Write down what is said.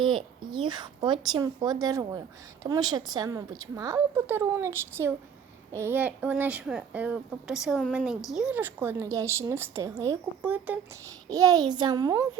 Їх потім подарую. Тому що це, мабуть, мало подаруночків. Вона ж попросила мене іграшку одну, я ще не встигла її купити. Я її замовлю.